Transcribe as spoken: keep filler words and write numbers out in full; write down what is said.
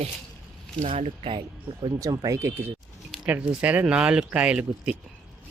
నాలుగు కాయలు కొంచెం పైకి ఎక్కి చూ- ఇక్కడ చూసారా, నాలుగు కాయలు గుత్తి.